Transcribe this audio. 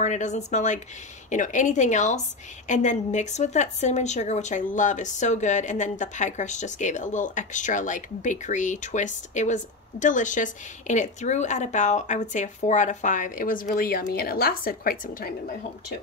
It doesn't smell like, you know, anything else. And then mixed with that cinnamon sugar, which I love, is so good. And then the pie crust just gave it a little extra like bakery twist. It was delicious, and it threw at about, I would say, a 4 out of 5. It was really yummy, and it lasted quite some time in my home too.